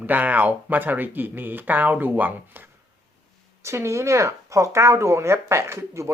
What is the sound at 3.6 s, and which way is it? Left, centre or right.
Speech, right.